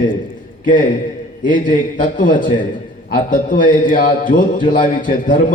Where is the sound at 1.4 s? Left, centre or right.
Left.